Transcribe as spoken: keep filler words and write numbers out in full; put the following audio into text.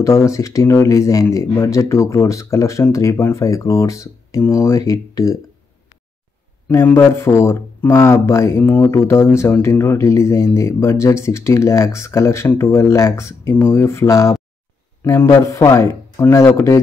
Two thousand సిక్స్టీన్లో release అయింది. Budget two crores, collection three point five crores. ఈ movie hit. Number four మా అబ్బాయి. ఈ movie two thousand సెవెంటీన్లో రిలీజ్ అయింది. Budget sixty lakhs, collection twelve lakhs. ఈ movie flop. Number five ఉన్నది ఒకటే.